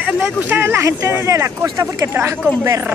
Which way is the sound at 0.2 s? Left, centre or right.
Right.